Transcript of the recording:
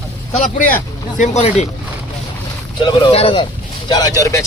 चला पुढे या. Same quality. चलो बोलो. 4000. 4000 रुपया.